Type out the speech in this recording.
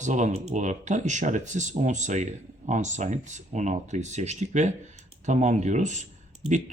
Alanı olarak da işaretsiz 10 sayı, unsigned 16'yı seçtik ve tamam diyoruz. Bit.